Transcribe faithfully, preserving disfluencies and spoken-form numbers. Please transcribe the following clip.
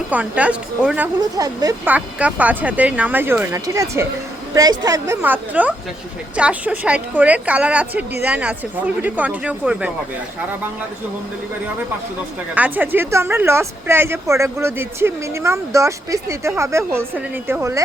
Contrast ওড়নাগুলো থাকবে পাক্কা পাঁচ হাতের নামাজ ওড়না, ঠিক আছে? প্রাইস থাকবে মাত্র চারশো ষাট করে। কালার আছে, ডিজাইন আছে, full video continue করবেন। হবে আর সারা বাংলাদেশে হোম ডেলিভারি হবে পাঁচশো দশ টাকা। আচ্ছা, যেহেতু আমরা লস প্রাইজে প্রোডাক্টগুলো দিচ্ছি, মিনিমাম দশ পিস নিতে হবে হোলসেলে নিতে হলে।